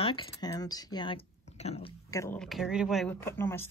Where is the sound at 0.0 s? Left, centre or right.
Left.